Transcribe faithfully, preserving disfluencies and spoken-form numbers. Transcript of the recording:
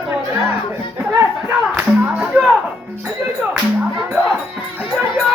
ஏய், சண்டாளா! ஐயோ! ஐயோ! ஐயோ! ஐயோ! ஐயோ!